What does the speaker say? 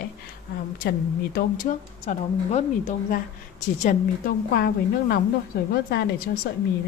Trần mì tôm trước, sau đó mình vớt mì tôm ra, chỉ trần mì tôm qua với nước nóng thôi rồi vớt ra để cho sợi mì.